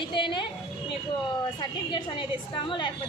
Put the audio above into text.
అయితేనే మీకు సర్టిఫికేట్స్ అనేది ఇస్తాము, లేకపోతే.